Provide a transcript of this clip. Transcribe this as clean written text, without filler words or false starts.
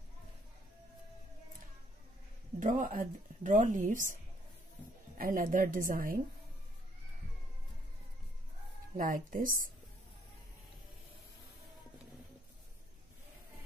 Draw leaves and other design like this.